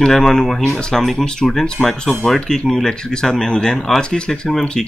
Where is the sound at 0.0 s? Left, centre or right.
Centre.